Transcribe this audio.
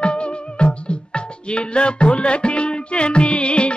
ఇలా పులకించని.